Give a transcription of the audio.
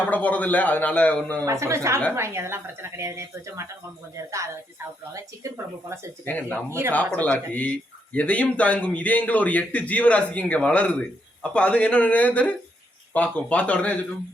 சாப்பிட போறது இல்ல, அதனால ஒன்னும் பசங்க பிரச்சனை இல்ல. சாப்பிடுவாங்க, அதெல்லாம் பிரச்சனை கிடையாது. நேற்று வச்ச மட்டன் குழம்பு கொஞ்சம் இருக்கு, அதை வச்சு சாப்பிடுவாங்க. சிக்கன் குழம்பு குழம்பு வச்சு ஏங்க நம்ம சாப்பிடலாட்டி எதையும் தாங்கும் இதயங்கள் ஒரு 8 ஜீவராசிக்கு இங்க வளருது. அப்ப அது என்ன தெரியும் பாக்கும், பார்த்த உடனே.